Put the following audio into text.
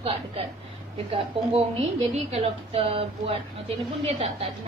Dekat punggung ni. Jadi kalau kita buat macam ni pun dia tak.